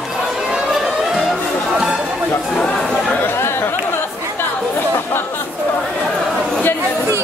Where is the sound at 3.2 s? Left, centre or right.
Left.